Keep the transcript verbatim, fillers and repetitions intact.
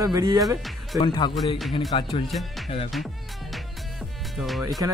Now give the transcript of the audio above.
বেরিয়ে যাবে। তো এখন ঠাকুরের এখানে কাজ চলছে, দেখো। তো এখানে।